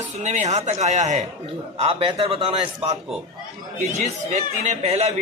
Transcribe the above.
सुनने में यहाँ तक आया है, आप बेहतर बताना इस बात को, कि जिस व्यक्ति ने पहला।